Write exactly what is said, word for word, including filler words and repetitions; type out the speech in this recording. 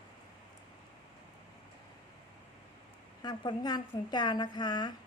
หากผลงานของจานะคะ